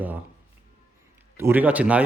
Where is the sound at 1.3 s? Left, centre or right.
Centre.